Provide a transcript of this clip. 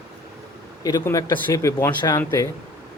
এরকম একটা শেপে বনসাই আনতে।